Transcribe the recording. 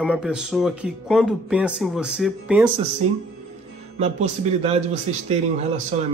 É uma pessoa que quando pensa em você, pensa sim na possibilidade de vocês terem um relacionamento.